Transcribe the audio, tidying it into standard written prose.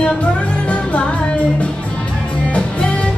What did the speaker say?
I'm burning alive.